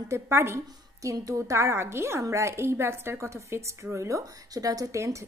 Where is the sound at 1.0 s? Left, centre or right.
Right.